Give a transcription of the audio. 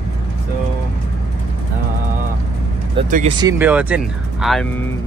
So, the tuki scene bewa chin, I'm